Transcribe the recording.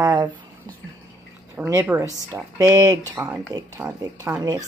Have carnivorous stuff, big time, big time, big time. They have